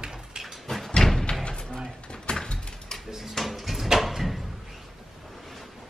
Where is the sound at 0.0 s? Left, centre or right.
Centre.